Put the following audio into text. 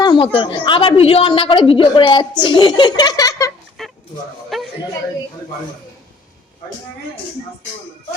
মতন আবার video on না করে ভিডিও করে যাচ্ছি।